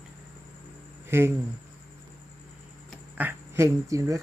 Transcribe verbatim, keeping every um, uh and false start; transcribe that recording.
เฮง อ่ะ เฮงจริงด้วย